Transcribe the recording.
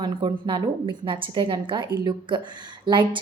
అనుకుంటున్నాను. మీకు నచ్చితే కనుక ఈ లుక్ లైక్.